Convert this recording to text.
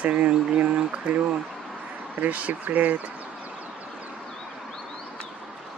Своим длинным клювом расщепляет.